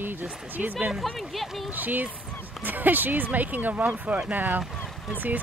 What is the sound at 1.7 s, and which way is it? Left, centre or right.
Speech, right.